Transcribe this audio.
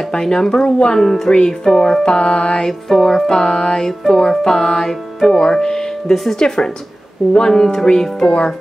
By number 1, 3, 4, 5, 4, 5, 4, 5, 4. This is different. 1, 3, 4,